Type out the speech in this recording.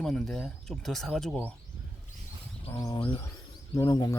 심었는데 좀 더 사가지고 노는 공간.